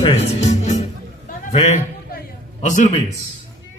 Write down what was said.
Evet. Ve hazır mıyız?